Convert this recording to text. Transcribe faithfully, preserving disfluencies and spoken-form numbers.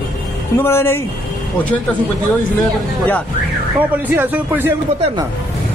¿Su número de D N I? ochenta, cincuenta y dos, diecinueve, cuarenta y cuatro. Ya. Somos policía, soy policía del Grupo Terna.